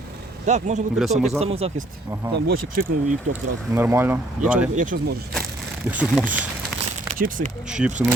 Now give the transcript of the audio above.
Так, можна використовувати як самозахист. Ага. Там в очі пшикнув і вток зразу. Нормально. Далі. Якщо зможеш. Якщо зможеш. Чіпси. Чіпси, ну.